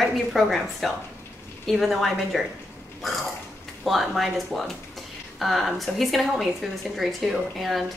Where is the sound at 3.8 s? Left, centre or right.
Centre.